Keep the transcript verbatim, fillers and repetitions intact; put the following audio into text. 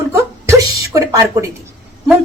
ঠুস করে পার করে দিই। মন।